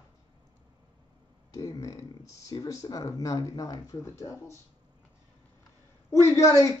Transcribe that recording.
Damon Severson out of 99 for the Devils. We've got a